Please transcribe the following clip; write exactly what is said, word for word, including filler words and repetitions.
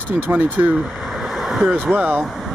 sixteen twenty-two here as well.